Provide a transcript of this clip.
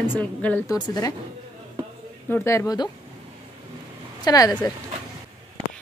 ಗಳಲ್ಲಿ ತೋರಿಸಿದ್ದಾರೆ, ನೋಡ್ತಾ ಇರ್ಬೋದು. ಚೆನ್ನಾಗಿದೆ ಸರ್.